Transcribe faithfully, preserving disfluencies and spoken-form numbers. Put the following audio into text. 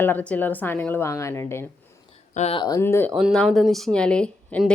അല്ലറ ചില്ലറ സാധനങ്ങൾ വാങ്ങാനുണ്ടായിരുന്നു. ഒന്ന് ഒന്നാമതെന്ന് വെച്ച് കഴിഞ്ഞാൽ.